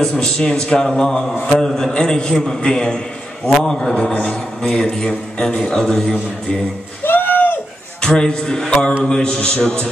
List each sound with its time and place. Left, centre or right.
0.0 s a man's voice: centre
3.9 s a man's voice: left
4.6 s a man's voice: centre
7.1 s a sound: left
8.0 s a man's voice: centre